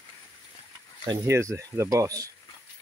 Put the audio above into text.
And here's the boss.